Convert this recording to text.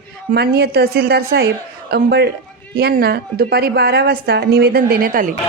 माननीय तहसीलदार साहेब अंबड यांना दुपारी 12 वाजता निवेदन देण्यात आले.